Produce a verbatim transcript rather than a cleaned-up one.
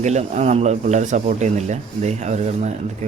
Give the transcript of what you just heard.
എങ്കിലും നമ്മൾ പിള്ളേരെ സപ്പോർട്ട് ചെയ്യുന്നില്ല. ദേ അവർ കിടന്ന് എന്തൊക്കെയോ.